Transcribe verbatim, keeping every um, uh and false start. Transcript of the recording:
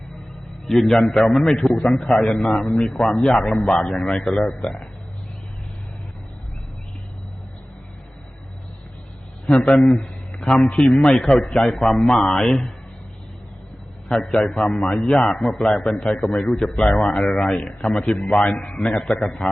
ยืนยันแต่ว่ามันไม่ถูกสังคายนามันมีความยากลำบากอย่างไรก็แล้วแต่ เป็นคำที่ไม่เข้าใจความหมาย เข้าใจความหมายยากเมื่อแปลเป็นไทยก็ไม่รู้จะแปลว่าอะไรคำอธิบายในอรรถกถา